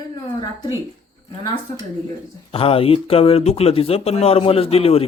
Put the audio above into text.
रात्री नाश्ता डिलिव्हरी. हा, इतका वेळ दुखलं तिचं, पण नॉर्मलच डिलिव्हरी.